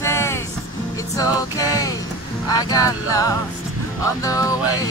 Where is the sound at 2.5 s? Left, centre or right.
Centre.